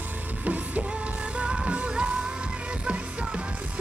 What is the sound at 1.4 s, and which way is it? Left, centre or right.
Music, right.